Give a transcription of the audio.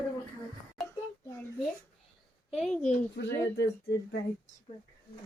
Bakalım. Geldi. Eve geçti. Buradadır belki, bakalım.